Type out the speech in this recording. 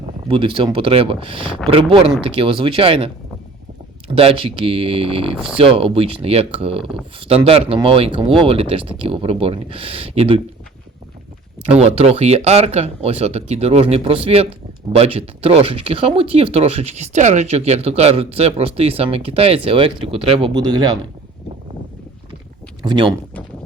Буде в цьому потреба. Приборне таке ось звичайне. Датчики, все обычно, як в стандартному маленькому Ловолі теж такі приборні йдуть. От, трохи є арка, ось отакий дорожній просвіт. Бачите, трошечки хомутів, трошечки стяжечок, як то кажуть, це простий саме китаєць, електрику треба буде глянути в ньому.